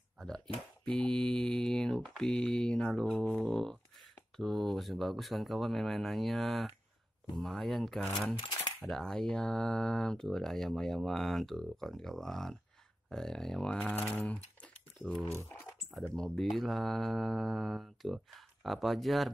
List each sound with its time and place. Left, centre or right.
0.8 s mantra: centre
3.4 s speech: centre
8.4 s a sound: left
8.8 s speech: centre
13.9 s speech: left
14.3 s crumpling: centre
15.3 s speech: left
16.2 s speech: centre